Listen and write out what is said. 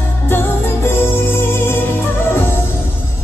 떠날 때.